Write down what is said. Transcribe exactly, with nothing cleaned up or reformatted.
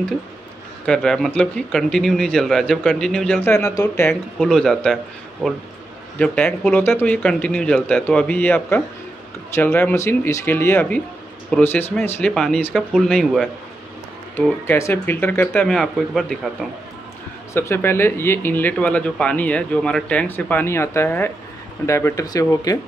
कर रहा है, मतलब कि कंटिन्यू नहीं जल रहा है। जब कंटिन्यू जलता है ना तो टैंक फुल हो जाता है, और जब टैंक फुल होता है तो ये कंटिन्यू जलता है। तो अभी ये आपका चल रहा है मशीन, इसके लिए अभी प्रोसेस में, इसलिए पानी इसका फुल नहीं हुआ है। तो कैसे फ़िल्टर करता है मैं आपको एक बार दिखाता हूँ। सबसे पहले ये इनलेट वाला जो पानी है, जो हमारा टैंक से पानी आता है डाइवर्टर से होके।